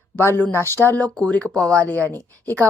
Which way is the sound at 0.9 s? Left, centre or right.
Centre.